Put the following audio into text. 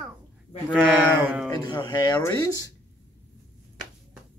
Brown. And her hair is?